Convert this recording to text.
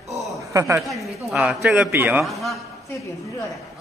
哦，啊，这个饼，这个饼是热的。